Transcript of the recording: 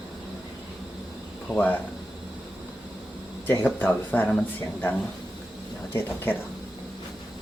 เพราะว่า ใจ๊กับเต๋าไฟฟ้าแล้วมันเสียงดังเนาะ เดี๋ยวเฮาใจ๊เต๋าแก๊สเอา